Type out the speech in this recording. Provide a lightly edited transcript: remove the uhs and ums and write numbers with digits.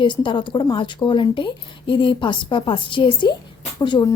చేసిన తర్వాత కూడా మార్చుకోవాలంటే ఇది పసు చేసి ఇప్పుడు చూడండి.